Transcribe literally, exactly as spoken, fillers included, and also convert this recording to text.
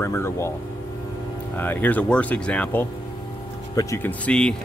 Perimeter wall. Uh, here's a worse example, but you can see